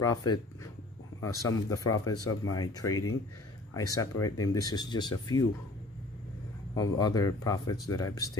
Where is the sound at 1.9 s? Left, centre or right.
Left.